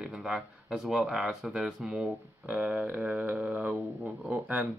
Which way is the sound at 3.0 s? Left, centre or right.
Right.